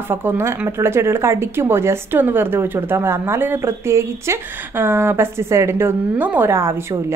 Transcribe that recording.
ഒക്കെ ഒന്ന് മറ്റുള്ള ചെടികൾ കടിക്കുമ്പോൾ ജസ്റ്റ് ഒന്ന് വെറുതെ ഒഴിച്ചു കൊടുത്താൽ മതി. എന്നാലും ഇതിന് പ്രത്യേകിച്ച് പെസ്റ്റിസൈഡിന്റെ ഒന്നും ഒരാവശ്യവുമില്ല.